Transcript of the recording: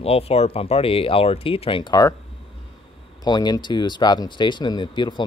Low floor Bombardier LRT train car pulling into Strathearn Station in the beautiful